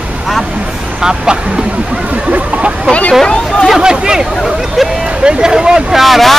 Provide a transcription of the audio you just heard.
Rapaz. Filma aqui! Ele derrubou, caralho!